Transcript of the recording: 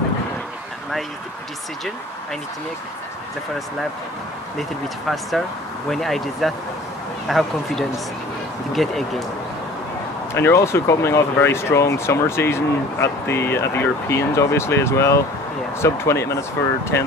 My decision, I need to make the first lap a little bit faster. When I did that, I have confidence to get again. And you're also coming off a very strong summer season at the Europeans, obviously, as well. Yeah. Sub 28 minutes for 10.